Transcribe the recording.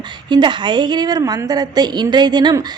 இந்த ஹயக்ரீவர் மந்திரத்தை இன்றைய தினம்